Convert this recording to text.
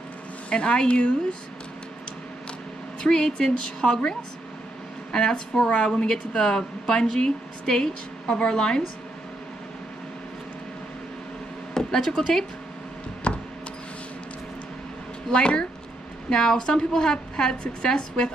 And I use 3/8 inch hog rings, and that's for when we get to the bungee stage of our lines. Electrical tape, lighter. Now, some people have had success with